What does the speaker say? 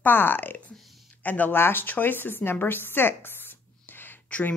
5. And the last choice is number 6. Dream.